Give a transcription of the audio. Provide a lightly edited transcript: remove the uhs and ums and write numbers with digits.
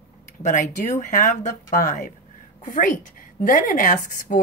But I do have the 5. Great. Then it asks for